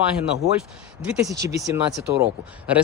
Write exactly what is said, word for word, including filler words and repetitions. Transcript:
Volkswagen Golf дві тисячі вісімнадцятого року.